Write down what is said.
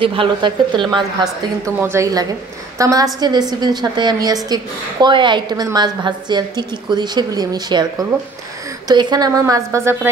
ভালো থাকে তাহলে মাছ ভাজতে কিন্তু মজাই লাগে। তো আমার আজকের রেসিপির সাথে আমি আজকে কয় আইটেমের মাছ ভাজছি আর কী কী করি সেগুলি আমি শেয়ার করব। তো এখানে আমার মাছ ভাজা প্রায়